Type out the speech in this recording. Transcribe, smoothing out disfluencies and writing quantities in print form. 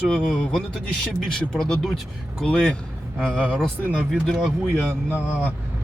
Вони тоді ще більше продадуть, коли рослина відреагує на.